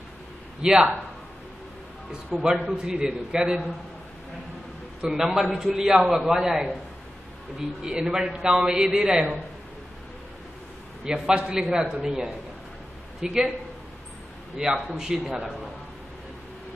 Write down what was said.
या इसको 1 2 3 दे दो, क्या दे दो, तो नंबर भी चुन लिया होगा तो आ जाएगा। यदि इन्वर्टेड कॉमा में ए दे रहे हो या फर्स्ट लिख रहा है तो नहीं आएगा। ठीक है, ये आपको विशेष ध्यान रखना है।